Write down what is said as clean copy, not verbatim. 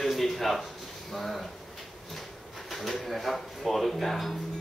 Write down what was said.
นี้ครับ มา เล่นยังไงครับ Photograph.